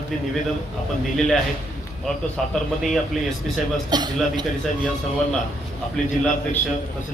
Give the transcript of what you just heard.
निवेदन आपण दिलेले आहे. मला वाटतं सातारमध्येही आपले SP साहेब असतील, जिल्हाधिकारी साहेब, या सर्वांना आपले जिल्हाध्यक्ष तसेच.